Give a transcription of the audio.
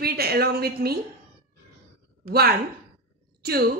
Repeat along with me. 1, 2.